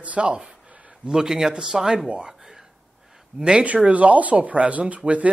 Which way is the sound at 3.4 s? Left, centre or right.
Right.